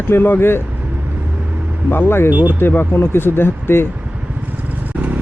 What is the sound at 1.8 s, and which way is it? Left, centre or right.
Speech, left.